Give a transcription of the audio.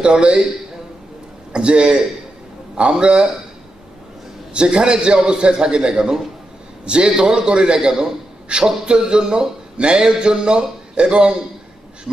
তাহলে যে আমরা যেখানে যে অবস্থায় থাকি না কেন, যে দল করি না কেন, সত্যের জন্য, ন্যায়ের জন্য এবং।